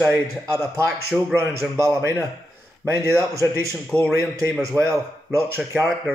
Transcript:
Side at a packed showgrounds in Ballymena. Mind you, that was a decent Coleraine team as well. Lots of character.